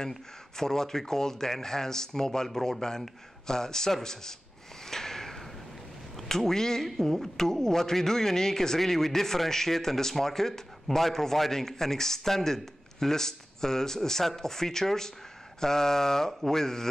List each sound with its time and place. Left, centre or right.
0.0 s a man's voice: centre
4.8 s a sound: centre
6.1 s speech: centre
7.0 s a man's voice: centre
7.3 s a man's voice: centre
16.3 s a sound: centre
16.5 s a man's voice: centre